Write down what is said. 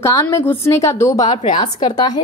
दुकान में घुसने का 2 बार प्रयास करता है।